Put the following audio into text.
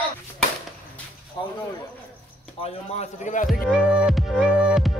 Out हो गया। आयो मां सदके वैसे।